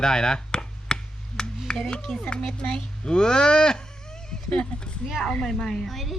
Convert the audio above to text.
ได้นะ จะได้กินสักเม็ดไหม เว้ย เนี่ยเอาใหม่ๆอ่ะ ไม่ได้